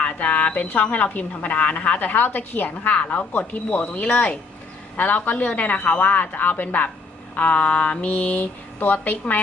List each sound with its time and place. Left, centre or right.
0.0 s a woman's voice: left
2.9 s mantra: left
3.3 s a woman's voice: left
7.3 s mantra: left
8.1 s a woman's voice: left